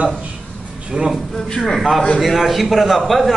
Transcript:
Λάθος. Συγγνώμη. Συγγνώμη. Από την αρχή πρώτα.